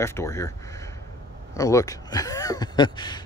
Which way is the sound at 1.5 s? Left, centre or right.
Centre.